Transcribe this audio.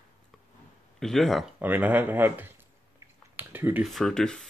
Yeah, I mean, I have had Tutti Frutti.